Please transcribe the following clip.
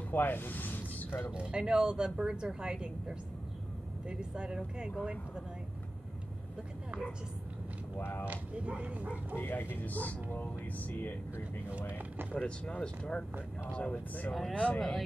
Quiet. This is incredible. I know the birds are hiding. They decided, okay, go in for the night. Look at that. It's just wow. Itty bitty. I can just slowly see it creeping away. But it's not as dark right now as I would think. So I know, but like.